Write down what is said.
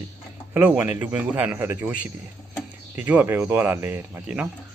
ခလုတ်ဝင်နေလူပင်ကူထားတဲ့နောက်ထပ်တစ်ကြိုးရှိသေးတယ်။ဒီကြိုးကဘယ်ကိုသွားတာလဲဒီမှာကြည့်နော်။